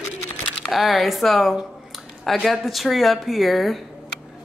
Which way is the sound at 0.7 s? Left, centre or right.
Centre.